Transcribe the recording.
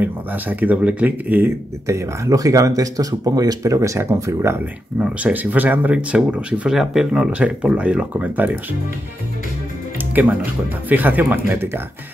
Mismo, das aquí doble clic y te lleva. Lógicamente esto supongo y espero que sea configurable. No lo sé, si fuese Android seguro, si fuese Apple no lo sé, ponlo ahí en los comentarios. ¿Qué más nos cuentan? Fijación magnética.